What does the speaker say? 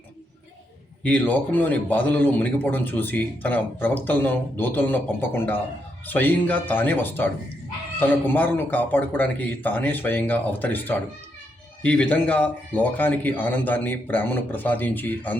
ఈ లోకంలోని బాధలలో మునిగిపోవడం చూసి తన ప్రవక్తలను, దూతలను పంపకుండా స్వయంగా తానే వస్తాడు. తన కుమారులను కాపాడుకోవడానికి తానే స్వయంగా అవతరిస్తాడు. ఈ విధంగా లోకానికి ఆనందాన్ని, ప్రేమను ప్రసాదించి.